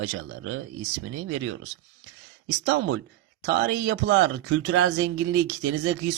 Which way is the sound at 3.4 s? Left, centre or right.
Right.